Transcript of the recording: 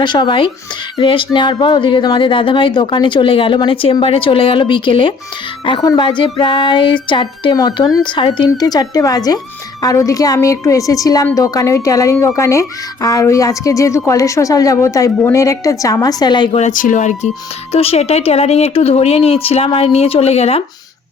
সবাই রেস্ট নেওয়ার পর ওদিকে তোমাদের দাদাভাই দোকানে চলে গেল, মানে চেম্বারে চলে গেল বিকেলে। এখন বাজে প্রায় 4টে মতন, 3:30 4টে বাজে। আর ওদিকে আমি একটু এসেছিলাম দোকানে, ওই টেলারিং দোকানে। আর ওই আজকে যেহেতু কলেজ সোশ্যাল যাবো, তাই বোনের একটা জামা সেলাই করা ছিল আর কি, তো সেটাই টেলারিং একটু ধরিয়ে নিয়েছিলাম আর নিয়ে চলে গেলাম।